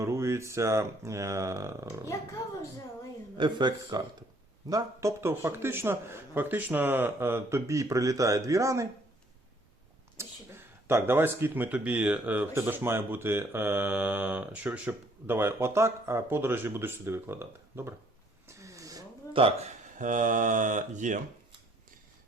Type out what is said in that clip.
Ігнорується Яка ви взяли? ефект карти. Да? Тобто, фактично тобі прилітає дві рани. Сюди. Так, давай скіт ми тобі, в тебе ж має бути, щоб давай отак, а подорожі будеш сюди викладати. Добре? Добре. Так, є.